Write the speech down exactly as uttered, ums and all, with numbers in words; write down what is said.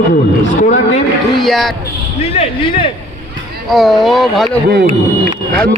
গোল। Scorer name দুই এক। ও ভালো। গোল। ভালো।